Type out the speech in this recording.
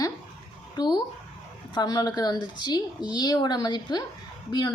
Two formula இருக்கிறது வந்துச்சு. ஏவோட மதிப்பு பினோட.